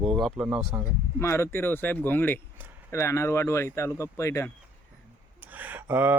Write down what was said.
भाऊ, आपलं नाव सांगा. मारुती रावसाहेब घोंगडे, राहणार वाडवाळी, तालुका पैठण.